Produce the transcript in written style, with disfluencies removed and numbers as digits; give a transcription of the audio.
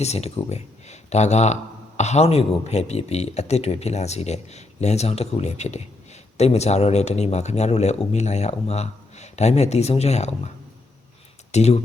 စ်စဉ်တစ်ခုပဲ။ဒါကအဟောင်းတွေကိုဖယ်ပစ်ပြီးအသစ်တွေဖြစ်လာစေတဲ့လမ်းကြောင်းတစ်ခုလည်းဖြစ်တယ်။သိပ်မကြာတော့တဲ့တနေ့မှာခင်ဗျားတို့လည်းအိုမင်းလာရအောင်ပါ။ဒါပေမဲ့သေဆုံးကြရအောင်ပါ။ဒီလို။